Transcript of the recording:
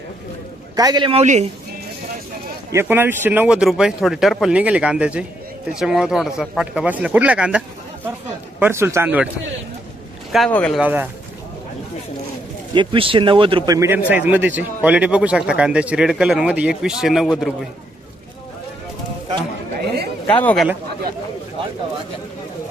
काय गेले माऊली? 1990 रुपये. थोडे टर्पल निघाले कांद्याचे, त्याच्यामुळे थोडासा फाटका बसला. कुठला कांदा? परसूल चांदवडचा. काय बघायला दादा? 2190 रुपये. मीडियम साईज मध्येच. क्वालिटी बघू शकता कांद्याची, रेड कलर मध्ये, 2190 रुपये. हा. काय बघायला?